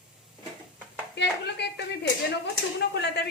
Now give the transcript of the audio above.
পেঁয়াজগুলোকে একটু আমি ভেজে নেবো। শুকনো খোলাতে আমি।